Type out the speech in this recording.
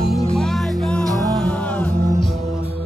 My God!